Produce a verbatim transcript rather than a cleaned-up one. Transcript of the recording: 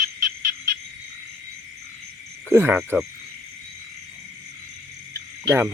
คือหักครับ ด้าม